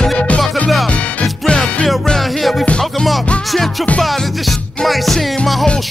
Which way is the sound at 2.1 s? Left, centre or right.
Centre.